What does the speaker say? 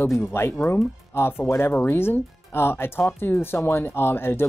Lightroom for whatever reason. I talked to someone at Adobe.